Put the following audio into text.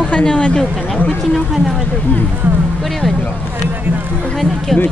お花はどうかな。こっちのお花はどうかな。これはどうかな。お花興味。